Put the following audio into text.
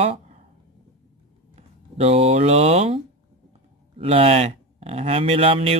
Độ lớn là 25 Newton.